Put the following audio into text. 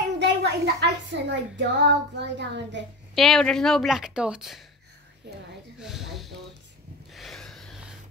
They were in the ice and my dog right down the. Yeah, there's no black dots. Yeah, I just have black dots.